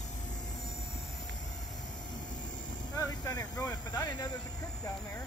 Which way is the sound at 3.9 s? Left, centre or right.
Left.